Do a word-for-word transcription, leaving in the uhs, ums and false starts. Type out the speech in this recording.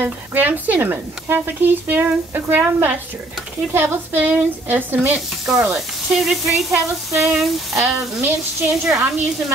of ground cinnamon, half a teaspoon of ground mustard, two tablespoons of minced garlic, two to three tablespoons of minced ginger. I'm using my